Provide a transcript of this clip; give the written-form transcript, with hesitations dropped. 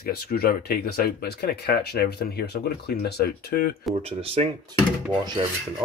To get a screwdriver to take this out, but it's kind of catching everything here, so I'm going to clean this out too. Over to the sink to wash everything